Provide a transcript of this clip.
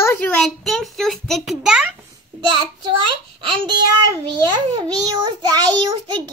Those red things to stick them. That's why, and they are real. I use the.